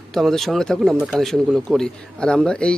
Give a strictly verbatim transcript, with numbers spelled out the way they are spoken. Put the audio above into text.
তো আমাদের সঙ্গে থাকুন, আমরা কানেকশনগুলো করি। আর আমরা এই।